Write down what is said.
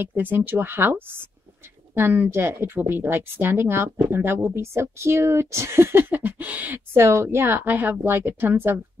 Make this into a house, and it will be like standing up, and that will be so cute. So yeah, I have like tons of